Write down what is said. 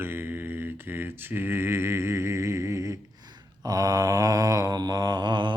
লেগেছে আমার।